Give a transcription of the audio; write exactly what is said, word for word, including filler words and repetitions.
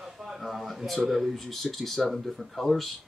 Uh, and so that leaves you sixty-seven different colors.